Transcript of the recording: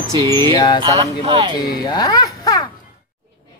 Ya, salam Kimochi.